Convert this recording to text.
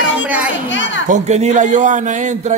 Con que ni la Joana entra.